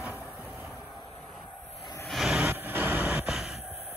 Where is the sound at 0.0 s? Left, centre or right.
Right.